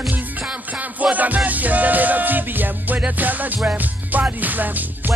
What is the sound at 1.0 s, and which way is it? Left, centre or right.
Music, right.